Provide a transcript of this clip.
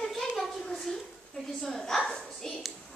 Perché hai gli occhi così? Perché sono nato così.